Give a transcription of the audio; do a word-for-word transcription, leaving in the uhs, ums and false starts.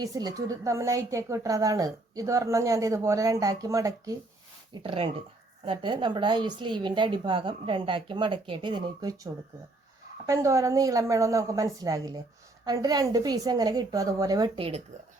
പീസില്ല ചുരു നമ്മൾ നൈറ്റൊക്കെ ഇട്ടതാണ്. ഇതൊരെണ്ണം ഞാൻ ഇതുപോലെ രണ്ടാക്കി മടക്കി ഇട്ടിട്ടുണ്ട്. എന്നിട്ട് നമ്മുടെ ഈ സ്ലീവിന്റെ അടിഭാഗം രണ്ടാക്കി മടക്കിയിട്ട് ഇതിലേക്ക് വെച്ച് കൊടുക്കുക. അപ്പം എന്തോരം നീളം വേണമെന്ന് നമുക്ക് മനസ്സിലാകില്ലേ? എന്നിട്ട് രണ്ട് പീസ് എങ്ങനെ കിട്ടും അതുപോലെ വെട്ടിയെടുക്കുക.